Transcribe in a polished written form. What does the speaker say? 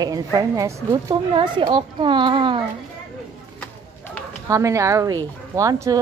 In fairness, gutom na si Oka. How many are we? 1, 2,